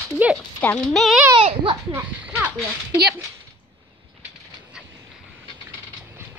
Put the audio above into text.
You stung me. What's next? Cartwheel. Yep.